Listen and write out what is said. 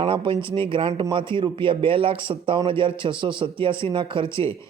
નાણાં પંચની ગ્રાન્ટમાંથી રૂપિયા 2,57,687ના ખર્ચે.